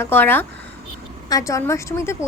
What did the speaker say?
করা। আর জন্মাষ্টমীতে।